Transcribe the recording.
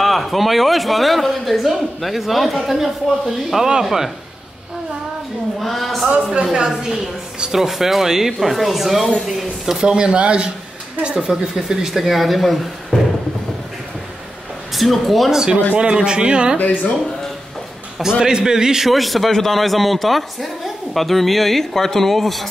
Ah, vamos aí hoje, valendo? Valendo dezão? Dezão. Olha, tá até minha foto ali. Olha lá, pai. Olha lá, que massa. Olha os troféuzinhos. Esse troféu aí, pai. Troféuzão. Troféu homenagem. Esse troféu que eu fiquei feliz de ter ganhado, hein, mano? Sinucona. Sinucona não tinha, né? Dezão. As três beliches hoje, você vai ajudar nós a montar? Sério mesmo? Pra dormir aí, quarto novo.